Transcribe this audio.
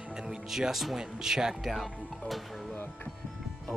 And we just went and checked out the overlook.